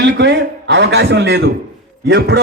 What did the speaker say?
అవకాశం లేదు. ఎప్పుడో.